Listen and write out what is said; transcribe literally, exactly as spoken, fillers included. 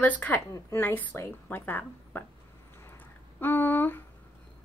Was cut nicely like that, but mm.